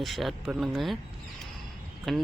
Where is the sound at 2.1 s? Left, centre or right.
Centre.